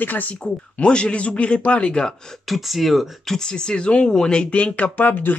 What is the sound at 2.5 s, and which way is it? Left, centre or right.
Speech, centre.